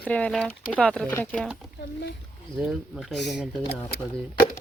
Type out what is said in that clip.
എത്രയാ വില ഈ പാത്രത്തിനൊക്കെയാ? ഇത് മറ്റേ ഇങ്ങനത്തത് 40.